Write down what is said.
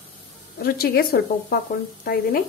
ರುಚಿಗೆ ಸ್ವಲ್ಪ ಉಪ್ಪು ಹಾಕೊಳ್ತಾ ಇದ್ದೀನಿ.